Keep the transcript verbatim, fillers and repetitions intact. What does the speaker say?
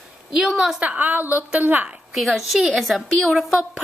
You must have all looked alike because she is a beautiful person.